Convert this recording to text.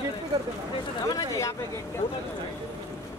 तमन्ना जी यहाँ पे गेट।